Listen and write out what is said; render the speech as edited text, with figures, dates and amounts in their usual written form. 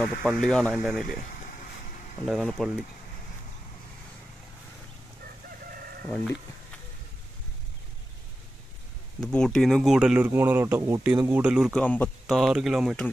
അപ്പോൾ പള്ളി കാണാനുണ്ടായിരുന്നില്ലേ, ഉണ്ടായതാണ് പള്ളി. വണ്ടി ഇത് ഊട്ടിയിൽ നിന്ന് ഗൂഡല്ലൂർക്ക് പോകണ റോട്ടോ. ഊട്ടിയിൽ നിന്ന് ഗൂഡല്ലൂർക്ക് 56 കിലോമീറ്റർ ഉണ്ട്.